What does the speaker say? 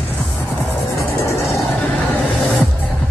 (no speech)